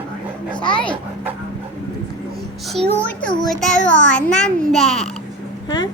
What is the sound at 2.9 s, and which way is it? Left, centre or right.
Speech, centre.